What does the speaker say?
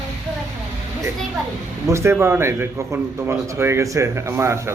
বুঝতেই পারো নাই যে কখন তোমার হচ্ছে হয়ে গেছে। মাশাআল্লাহ।